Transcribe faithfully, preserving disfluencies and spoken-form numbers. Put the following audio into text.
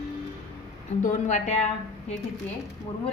दोन वाट्या हे घेते मुरमुरे.